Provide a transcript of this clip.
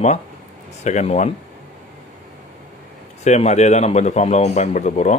Second one same அதே தான் நம்ம இந்த ஃபார்முலாவும் பயன்படுத்த போகிறோம்.